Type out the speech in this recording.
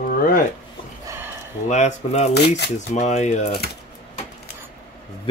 All right. Last but not least is my.